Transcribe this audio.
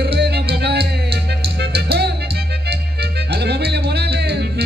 Guerrero, compadre. A la familia Morales.